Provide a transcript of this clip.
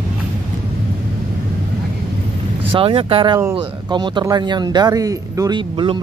Soalnya KRL Commuter Line yang dari Duri belum